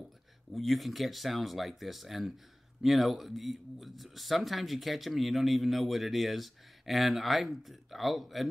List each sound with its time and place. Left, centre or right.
0.5 s speech: centre